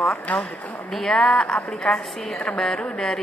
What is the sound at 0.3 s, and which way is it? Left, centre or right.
Speech, left.